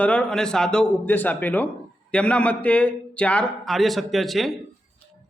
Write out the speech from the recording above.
સરળ અને સાદો ઉપદેશ આપેલો. તેમના મતે ચાર આર્ય સત્ય છે.